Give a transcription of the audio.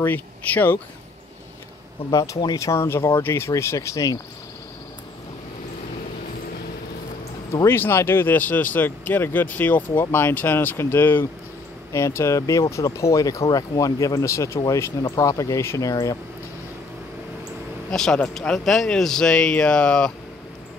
Choke with about 20 turns of RG316. The reason I do this is to get a good feel for what my antennas can do and to be able to deploy the correct one given the situation in the propagation area. That is a